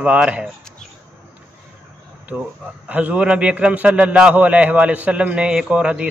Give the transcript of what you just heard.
है। तो हज़ूर नबी अकरम सल्लल्लाहु अलैहि वसल्लम ने एक और हदीस।